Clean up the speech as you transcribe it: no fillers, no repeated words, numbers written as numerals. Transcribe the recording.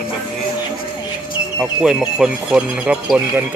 เอากล้วยมาคนๆนะครับปนกัน